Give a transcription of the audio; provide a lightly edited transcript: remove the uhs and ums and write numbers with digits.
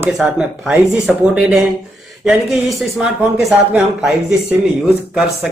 के साथ में 5G supported है, यानी कि इस स्मार्टफोन के साथ में हम 5G SIM use कर सकते।